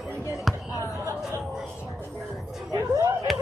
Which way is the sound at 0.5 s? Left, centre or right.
Centre.